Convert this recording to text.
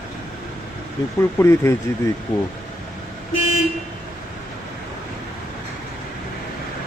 이 꿀꿀이 돼지도 있고.